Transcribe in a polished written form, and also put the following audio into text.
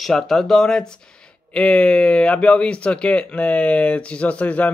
Shakhtar Donetsk. E abbiamo visto che ci sono stati